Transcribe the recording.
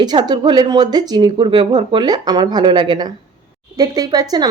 এই ছাতুর ঘোলের মধ্যে চিনি গুড় ব্যবহার করলে আমার ভালো লাগে না। দেখতেই পাচ্ছেন।